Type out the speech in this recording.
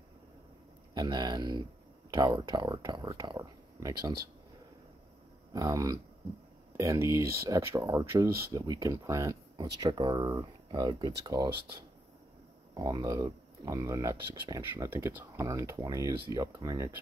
And then tower, tower, tower, tower. Make sense? And these extra arches that we can print, let's check our goods cost on the next expansion. I think it's 120 is the upcoming expansion.